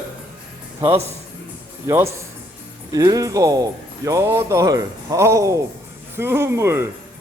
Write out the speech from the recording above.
다섯, 여섯, 일곱, 여덟, 아홉, 20.